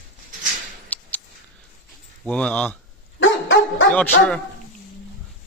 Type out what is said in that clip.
闻闻啊，要吃。